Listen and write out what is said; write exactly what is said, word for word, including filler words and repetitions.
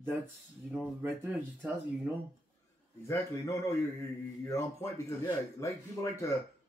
That's, you know, right there, it just tells you, you know. Exactly. No, no, you're you're, you're on point because yeah, like people like to.